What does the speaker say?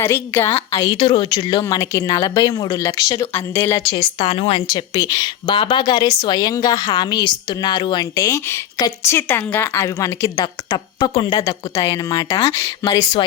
సరిగ్గా 5 రోజుల్లో మనకి 43 లక్షలు అందేలా చేస్తాను అని చెప్పి బాబాగారే స్వయంగా హామీ ఇస్తున్నారు అంటే ఖచ్చితంగా అవి మనకి తప్పకుండా దక్కుతాయన్నమాట. మరి.